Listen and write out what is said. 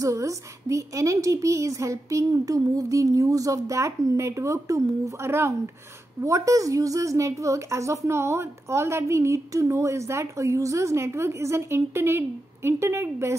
The NNTP is helping to move the news of that network to move around. What is users network? As of now, all that we need to know is that a users network is an internet